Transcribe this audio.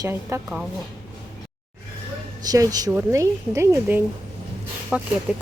Чай та каву. Чай чорний, день у день. Пакетик.